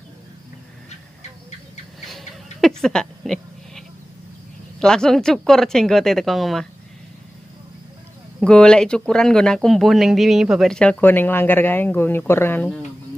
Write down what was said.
Sane. Langsung cukur jenggote teko omah. Golek cukuran nggon aku mbuh ning ndi wingi Bapak Rizal go ning langgar kae nggo nyukur nganu.